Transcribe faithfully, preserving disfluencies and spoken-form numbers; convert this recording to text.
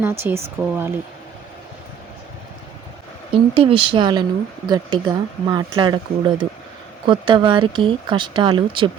చేసుకోవాలి. ఇంటి విషయాలను గట్టిగా మాట్లాడకూడదు. కొత్త వారికి కష్టాలు చెప్పు.